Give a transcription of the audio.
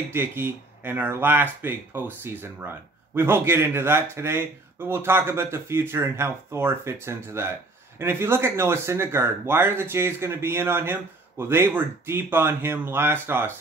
Dickey and our last big postseason run. We won't get into that today, but we'll talk about the future and how Thor fits into that. And if you look at Noah Syndergaard, why are the Jays going to be in on him? Well, they were deep on him last offseason.